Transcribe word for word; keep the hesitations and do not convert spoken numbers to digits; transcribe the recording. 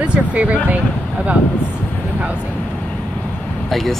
What is your favorite thing about this new housing? I guess.